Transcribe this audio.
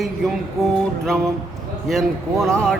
கூற்றமும் என் கோலாடி.